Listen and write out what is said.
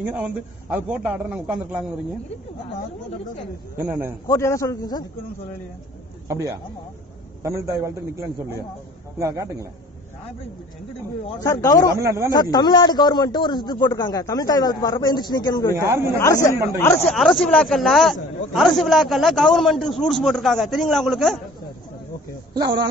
நீங்க தான் வந்து அது கோர்ட் ஆர்டர் நாங்க உட்கார்ந்துருக்கலாங்கிறீங்க. என்னன்னு கோர்ட் என்ன சொல்றீங்க சார்? அப்படியா? தமிழ் தாய் வாழ்த்துக்கு நிக்கலன்னு சொல்லியா? இங்க காட்டுங்களேன். Sir, government sir, Tamil Nadu government ஒரு இது போட்டிருக்காங்க, தமிழ் தாய் வாழ்த்து பாடுறப்ப எந்திரிச்சு நிக்கணும்னு சொல்லிட்டு. அரசு விழாக்கள்ல கவர்மெண்ட் ரூல்ஸ் போட்டிருக்காங்க, தெரியுங்களா உங்களுக்கு? இல்ல, ஒரு.